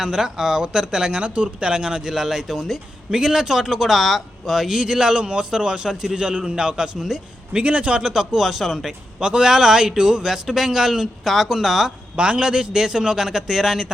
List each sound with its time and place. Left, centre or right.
0.0 s speech: centre
6.1 s a man's voice: right
7.5 s a man's voice: right
8.0 s speech: centre
9.2 s speech: centre
12.1 s speech: right; by 13.8 s centre